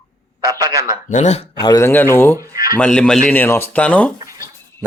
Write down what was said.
తప్పకన్నా. నానా ఆ విధంగా నువ్వు మళ్ళీ మళ్ళీ నేను వస్తాను.